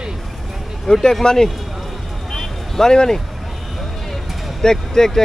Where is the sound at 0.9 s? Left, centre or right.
Centre.